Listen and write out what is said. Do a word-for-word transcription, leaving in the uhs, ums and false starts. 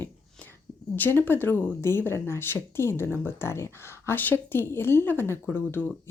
ಜನಪದರು ದೇವರನ್ನು ಶಕ್ತಿ ಎಂದು ನಂಬುತ್ತಾರೆ. ಆ ಶಕ್ತಿ ಎಲ್ಲವನ್ನ ಕೊಡುವುದು.